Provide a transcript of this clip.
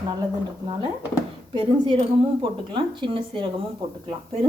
நல்லதுன்றதுனால பெருஞ்சீரகமும் போட்டுக்கலாம், சின்ன சீரகமும் போட்டுக்கலாம்.